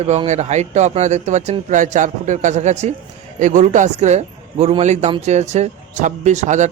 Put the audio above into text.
এবং এর হাইটটাও আপনারা দেখতে পাচ্ছেন প্রায় 4 ফুটের কাছাকাছি। এই গরুটা আজকে গরু মালিক দাম চেয়েছে 26,000।